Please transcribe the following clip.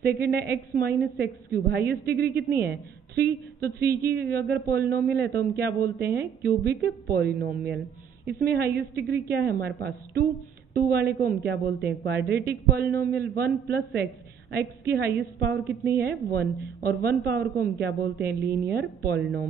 Second है x minus x cube, highest degree कितनी है? 3, तो 3 की अगर पॉलिनोमियल है तो हम क्या बोलते हैं? Cubic polynomial. इसमें हाईएस्ट डिग्री क्या है हमारे पास? 2, 2 वाले को हम क्या बोलते हैं? Quadratic polynomial. 1 plus x, x की हाईएस्ट पावर कितनी है? 1, और 1 पावर को हम क्या बोलते हैं? Linear polynomial.